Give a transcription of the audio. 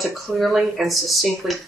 To clearly and succinctly.